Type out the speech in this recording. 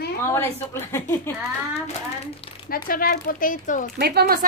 Mga walay suklay. Ah, natural potato. May pamasa.